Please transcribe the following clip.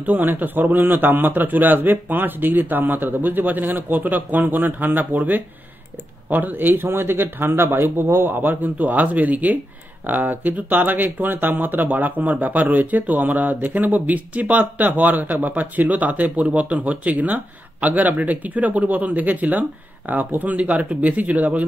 অনেকটা সর্বনিম্ন তাপমাত্রা চলে আসবে 5 ডিগ্রি তাপমাত্রাতে। বুঝতে পারছেন এখানে কতটা কনকনে ঠান্ডা পড়বে। অর্থাৎ এই সময় থেকে ঠান্ডা বায়ুপ্রবাহ আবার কিন্তু আসবে এদিকে, কিন্তু তার আগে একটুখানি তাপমাত্রা বাড়া কমার ব্যাপার রয়েছে। তো আমরা দেখে নেব বৃষ্টিপাতটা হওয়ার একটা ব্যাপার ছিল, তাতে পরিবর্তন হচ্ছে কিনা। আগের আপডেটে কিছুটা পরিবর্তন দেখেছিলাম, প্রথম দিকে আর একটু বেশি ছিল, তারপর।